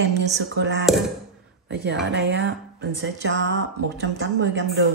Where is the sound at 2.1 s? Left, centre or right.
Right.